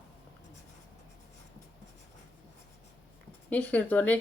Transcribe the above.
นี่คือตัวเลข